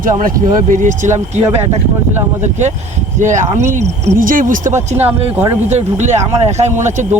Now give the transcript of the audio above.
আমরা কীভাবে বেরিয়ে এসেছিলাম, কীভাবে অ্যাটাক করেছিল আমাদেরকে, যে আমি নিজেই বুঝতে পারছি না। আমি ওই ঘরের ভিতরে ঢুকলে আমার একাই মনে হচ্ছে দম।